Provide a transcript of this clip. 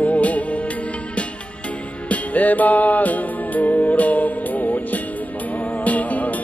내 마음 물어보지 마.